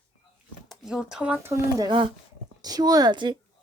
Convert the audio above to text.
이 토마토는 내가 키워야지.